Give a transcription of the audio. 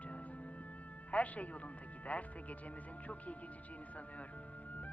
Her şey yolunda giderse gecemizin çok iyi geçeceğini sanıyorum.